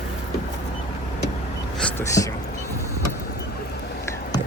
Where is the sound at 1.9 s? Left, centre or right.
Centre.